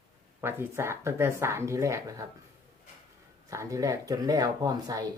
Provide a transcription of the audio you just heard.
ว่าสิสานตั้งแต่สานทีแรกเลยครับ สานทีแรกจนแล้วพร้อมใส่